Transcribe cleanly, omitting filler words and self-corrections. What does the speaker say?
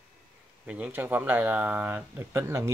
Vì những sản phẩm này là được tính là.